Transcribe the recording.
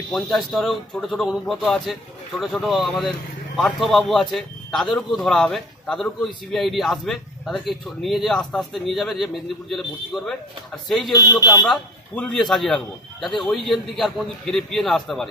পঞ্চায়েত স্তরেও ছোট ছোট অনুব্রত আছে, ছোট ছোট আমাদের পার্থবাবু আছে, তাদেরকেও ধরা হবে, তাদেরকেও সিবিআইডি আসবে, তাদেরকে নিয়ে যেয়ে আস্তে আস্তে নিয়ে যাবে, যে মেদিনীপুর জেলে ভর্তি করবে। আর সেই জেলগুলোকে আমরা ফুল দিয়ে সাজিয়ে রাখবো, যাতে ওই জেল থেকে আর কোনোদিন ফিরে ফিরে না আসতে পারে।